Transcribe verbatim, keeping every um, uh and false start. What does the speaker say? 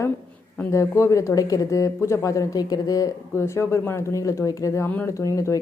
அந்த கோவிலை துடைக்கிறது, பூஜை பாத்திரம் தேய்க்கிறது, சிவபெருமான துணிகளை துவைக்கிறது, அம்மனோட துணிகளை துவைக்கிறது.